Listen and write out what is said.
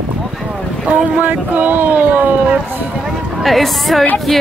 Oh my god. That is so cute.